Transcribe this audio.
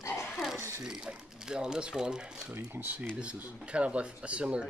Let's see. On this one, So you can see this is kind of a similar.